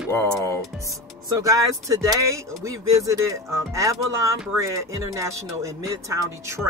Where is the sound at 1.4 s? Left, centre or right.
Right.